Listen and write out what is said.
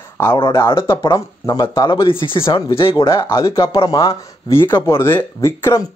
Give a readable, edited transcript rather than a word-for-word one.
அவரோட அடுத்த படம் நம்ம தளபதி 67 விஜய் கூட. அதுக்கப்புறமா இயக்க போகிறது விக்ரம்.